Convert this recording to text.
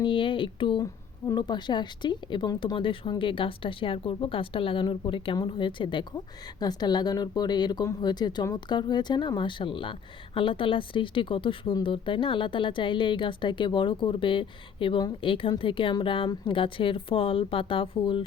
নিয়ে একটু অন্য পাশে আসছি এবং তোমাদের সঙ্গে গাছটা শেয়ার করব। গাছটা লাগানোর পরে কেমন হয়েছে দেখো। গাছটা লাগানোর পরে এরকম হয়েছে, চমৎকার হয়েছে না? মাশাআল্লাহ। আল্লাহ তাআলার সৃষ্টি কত সুন্দর, তাই না? আল্লাহ তাআলা চাইলে এই গাছটাকে বড় করবে এবং এখান থেকে আমরা গাছের ফল, পাতা, ফুল।